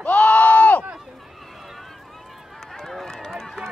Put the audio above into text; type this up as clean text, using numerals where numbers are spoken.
Ball!